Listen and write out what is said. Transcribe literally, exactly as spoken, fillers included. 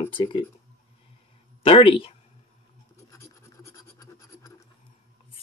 Ticket. thirty.